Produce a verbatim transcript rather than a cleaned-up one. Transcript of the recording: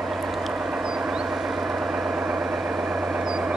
(no speech)